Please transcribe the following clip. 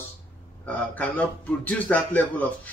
Cannot produce that level of